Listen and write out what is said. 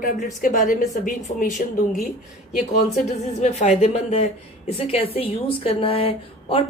Tablets के बारे में सभी इंफॉर्मेशन दूंगी, ये कौन से डिजीज में फायदेमंद है, इसे कैसे यूज करना है और।